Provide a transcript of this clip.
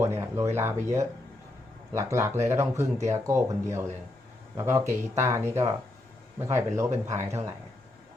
เนี่ยโรยลาไปเยอะ หลักๆเลยก็ต้องพึ่งเตียโก้คนเดียวเลย แล้วก็เกอิต้านี่ก็ ไม่ค่อยเป็นโลเป็นพายเท่าไหร่